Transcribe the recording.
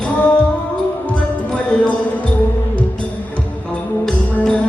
ของควรทวนลง ก็มุ่งมา